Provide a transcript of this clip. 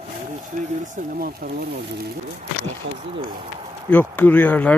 İçine gelirse ne mantarlar vardır burada? Daha fazla da var. Yok, kuru yerler.